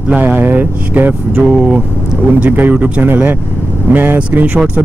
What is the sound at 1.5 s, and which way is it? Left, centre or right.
Speech, centre.